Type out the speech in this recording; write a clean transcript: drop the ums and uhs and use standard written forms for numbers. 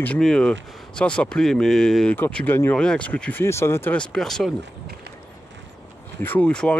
Que je mets, ça plaît, mais quand tu gagnes rien avec ce que tu fais, ça n'intéresse personne. Il faut.